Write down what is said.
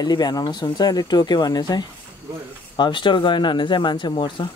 Highly भेनमस हुन्छ, यसले Tokyo भने चाहिँ हस्पिटल गएन भने चाहिँ मान्छे मर्छ।